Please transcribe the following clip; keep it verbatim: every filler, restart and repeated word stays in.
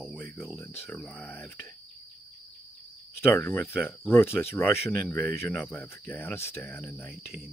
Wiggled and survived. Started with the ruthless Russian invasion of Afghanistan in nineteen.